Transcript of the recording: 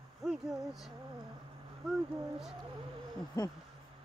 Hi guys. Hi guys.